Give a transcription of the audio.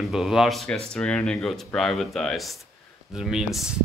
Bavlárské strojírny got privatized. That means